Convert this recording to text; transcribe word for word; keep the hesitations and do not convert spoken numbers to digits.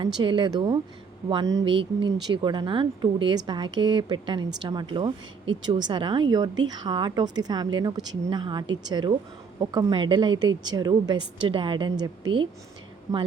చేయలేదు one week నుంచి కూడా, టూ డేస్ బ్యాకే పెట్టాను ఇన్స్టామార్ట్లో. ఇది చూసారా, "You're the heart of the family" అని ఒక చిన్న హార్ట్ ఇచ్చారు. ఒక మెడల్ అయితే ఇచ్చారు, బెస్ట్ డాడ్ అని చెప్పి. మళ్ళీ.